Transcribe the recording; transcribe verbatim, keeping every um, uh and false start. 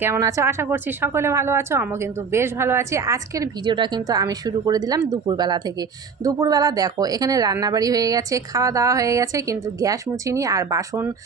কেমন আছো? আশা করছি সকলে ভালো আছো। আমিও কিন্তু বেশ ভালো আছি। আজকের ভিডিওটা কিন্তু আমি শুরু করে দিলাম দুপুরবেলা থেকে। দুপুরবেলা দেখো এখানে রান্নাবাড়ি হয়ে গেছে, খাওয়া দাওয়া হয়ে গেছে, কিন্তু গ্যাস মুছিনি আর বাসন।